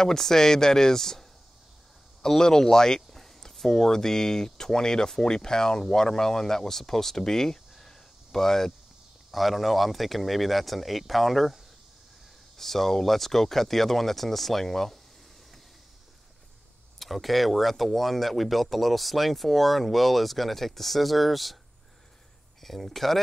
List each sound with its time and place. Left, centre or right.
0.0 s speech: centre
2.2 s speech: centre
9.3 s speech: centre
17.0 s speech: centre
22.6 s speech: centre